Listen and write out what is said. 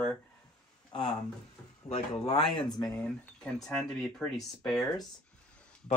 Like a lion's mane can tend to be pretty sparse.